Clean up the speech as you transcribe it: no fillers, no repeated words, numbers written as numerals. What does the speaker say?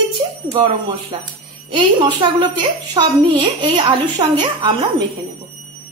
দিচ্ছি গরম মশলা। এই মশলাগুলোকে সব নিয়ে এই আলুর সঙ্গে আমরা মেখে নেব।